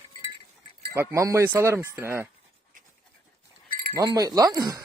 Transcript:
Bak mambayı salarım üstüne ha. Mambayı lan.